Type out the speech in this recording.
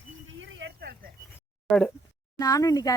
நானும் இன்னைக்கு.